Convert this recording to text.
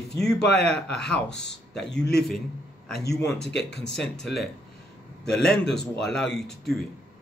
If you buy a house that you live in and you want to get consent to let, the lenders will allow you to do it.